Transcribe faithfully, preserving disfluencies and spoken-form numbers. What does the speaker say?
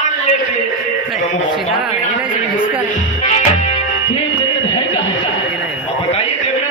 लेते। देवनंदन है कहाँ? आप बताइए।